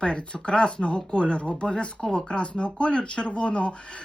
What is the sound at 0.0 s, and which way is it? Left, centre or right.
Speech, left.